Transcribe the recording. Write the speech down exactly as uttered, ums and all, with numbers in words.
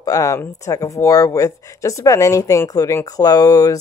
Um, tug of war with just about anything, including clothes.